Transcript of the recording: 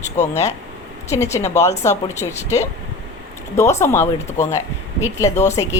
வச்சுக்கோங்க. சின்ன சின்ன பால்ஸாக பிடிச்சி வச்சுட்டு தோசை மாவு எடுத்துக்கோங்க. வீட்டில் தோசைக்கு.